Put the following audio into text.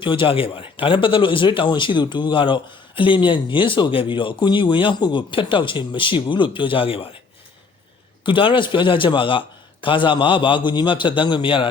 ပြောကြားခဲ့ပါတယ်။ဒါနဲ့ပတ်သက်လို့အစ္စရေးတာဝန်ရှိသူတဦးကတော့အလျင်အမြန်ငြင်းဆိုခဲ့ပြီးတော့အကူအညီဝင်ရောက်မှုကိုဖြတ်တောက်ခြင်းမရှိဘူးလို့ပြောကြားခဲ့ပါတယ်။ဂူတာရက်စ်ပြောကြားချက်မှာကဂါဇာမှာဘာအကူအညီမှဖြတ်သန်းခွင့်မရတာ။